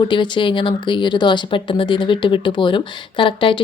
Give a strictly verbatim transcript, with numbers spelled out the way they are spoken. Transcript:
കൂട്ടി വെച്ച് കഴിഞ്ഞാൽ നമുക്ക് ഈ ഒരു ദോശ പെട്ടെന്ന് ഇതിൽ നിന്ന് വിട്ട് വിട്ട് പോരും. കറക്റ്റായിട്ട്.